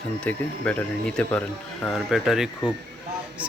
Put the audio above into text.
এখান থেকে ব্যাটারি নিতে পারেন। আর ব্যাটারি খুব।